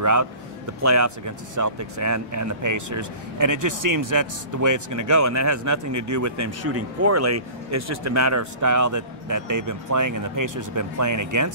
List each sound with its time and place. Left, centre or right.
0.0 s speech: right